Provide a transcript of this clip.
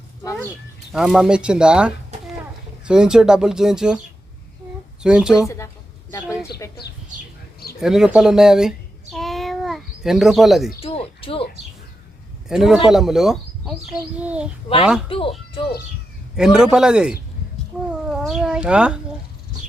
Mummy. Mummy ఇచ్చిందా? చూపించు, డబ్బులు చూపించు, చూపించు. డబ్బులు చూపెట్టు. ఎన్ని రూపాయలు ఉన్నాయి అవి? ఎన్ని రూపాయలు అది? 2 2. ఎన్ని రూపాయలు అమ్ములు? 1 2 2. ఎన్ని రూపాయలు అది? ఆ?